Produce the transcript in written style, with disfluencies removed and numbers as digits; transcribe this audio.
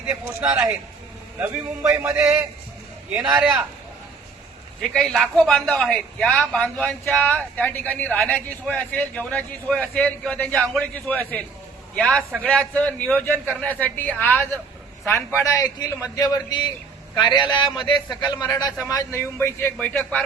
तिथे पोहोचणार आहेत. नवी मुंबईमध्ये येणाऱ्या जे काही लाखो बांधव आहेत, या बांधवांच्या त्या ठिकाणी राहण्याची सोय असेल, जेवणाची सोय असेल किंवा त्यांच्या आंघोळीची सोय असेल, या सगळ्याचं नियोजन करण्यासाठी आज सानपाडा येथील मध्यवर्ती कार्यालयामध्ये सकल मराठा समाज नवी मुंबईची एक बैठक पार.